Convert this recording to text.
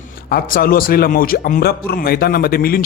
आज चालू असलेला मौजे अमरापूर मैदानामध्ये मिलिंद.